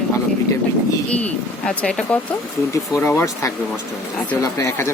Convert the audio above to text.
ভালো vitamin E. ই। আচ্ছা, এটা কত? 24 আওয়ার্স থাকবে ময়শ্চারাইজার। এটা হলো আপনার 1000।